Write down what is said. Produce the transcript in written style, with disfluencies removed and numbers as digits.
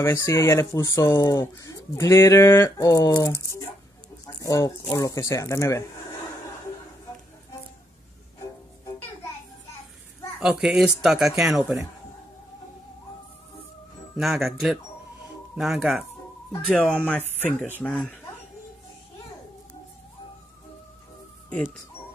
A ver si ella le puso glitter o lo que sea. Déjame ver. Okay, it's stuck. I can't open it. Now I got glitter. Now I got gel on my fingers, man. It.